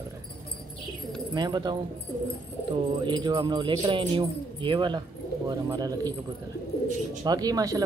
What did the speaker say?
मैं बताऊं तो ये जो हम लोग लेकर आए न्यू, ये वाला और हमारा लकी कबूतर। बाकी माशाल्लाह।